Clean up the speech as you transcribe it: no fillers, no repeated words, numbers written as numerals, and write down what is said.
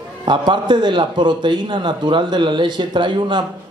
Aparte de la proteína natural de la leche, trae una